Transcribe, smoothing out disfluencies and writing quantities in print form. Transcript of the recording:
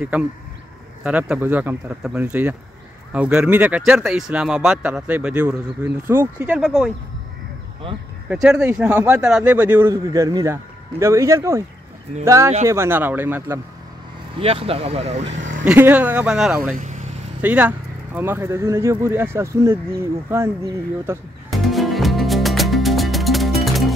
کم طرف ته به ځو، کم طرف ته به نه ځو، صحیح ده. او ګرمي ده، که چېرته اسلام آباد ته راتلی به دې ورځو کې، نو څوک څه چل به کوئ؟ که چېرته اسلام آباد ته راتلی به دې ورځو کې ګرمي ده، بیا به یې چل کوئ؟ دا شی به نه راوړئ، مطلب یخ دغه به راوړئ، یخ دغه به نه راوړئ، صحیح ده. او مخې ته ځو نجیبه پورې اساسونه دي، اوښان دي، یو تاسو.